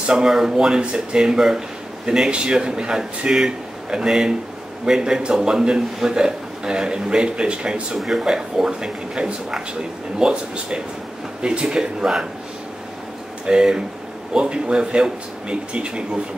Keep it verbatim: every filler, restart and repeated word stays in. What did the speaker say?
Summer, one in September. The next year I think we had two, and then went down to London with it uh, in Redbridge Council, who are quite a forward-thinking council actually, in lots of respects. They took it and ran. Um, a lot of people have helped make TeachMeet go from